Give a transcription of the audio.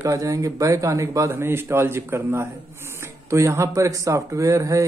आ जाएंगे। बैक आने के बाद हमें इंस्टॉल जिप करना है। तो यहाँ पर एक सॉफ्टवेयर है।